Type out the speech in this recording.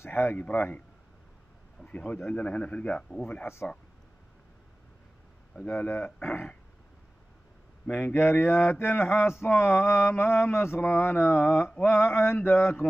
سحاق إبراهيم في هود عندنا هنا في القاع وهو في الحصان، فقال: من قرية الحصامة مصرانا وعندكم.